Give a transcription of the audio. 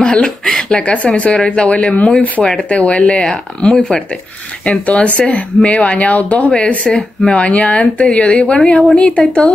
Malo. La casa de mi suegra ahorita huele muy fuerte, huele muy fuerte. Entonces me he bañado dos veces, me bañé antes, yo dije, bueno, ya bonita y todo.